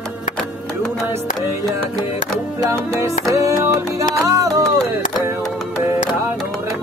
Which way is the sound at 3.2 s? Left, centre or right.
Right.